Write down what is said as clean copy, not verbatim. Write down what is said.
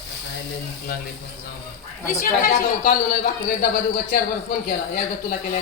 काय लय भूक लागली पण जाऊ दे. काय आता कालू नाही भाकरी डबा देऊ का? चार बार फोन केला, एकदा तुला केला.